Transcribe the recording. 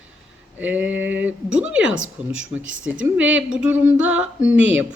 Bunu biraz konuşmak istedim ve bu durumda ne yapılır?